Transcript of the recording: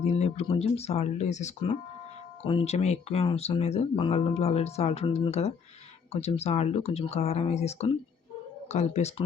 దీనిలో ఇప్పుడు కొంచెం సాల్ట్ వేసేసుకుందాం. కొంచెం ఎక్కువ అవసరం లేదు, బంగాళదుంపలు ఆల్రెడీ సాల్ట్ ఉంటుంది కదా. కొంచెం సాల్ట్, కొంచెం కారం వేసేసుకొని కలిపేసుకుని.